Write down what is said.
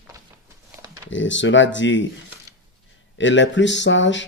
Et cela dit, et les plus sages.